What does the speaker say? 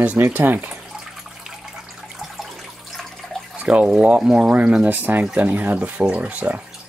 His new tank. He's got a lot more room in this tank than he had before, so.